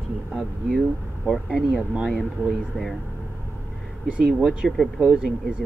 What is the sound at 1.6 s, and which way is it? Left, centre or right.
Speech, centre.